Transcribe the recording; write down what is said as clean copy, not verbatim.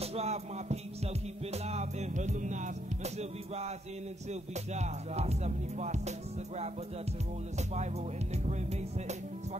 Strive, my peeps, I'll keep it live in Hoodlum Knives until we rise and until we die. 75 cents to grab a Dutch and roll a spiral in the crib, base hitting.